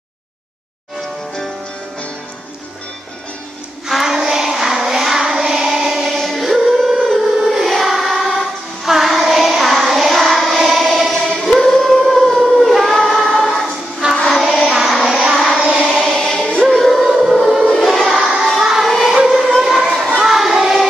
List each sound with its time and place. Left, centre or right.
3.9 s child singing: centre
6.2 s music: centre
7.0 s choir: centre
14.3 s child singing: centre
15.5 s child singing: centre
16.0 s music: centre
16.3 s music: centre
16.6 s music: centre
17.2 s a sound: centre
18.2 s child singing: centre
18.9 s child singing: centre
19.1 s a sound: centre
20.2 s child singing: centre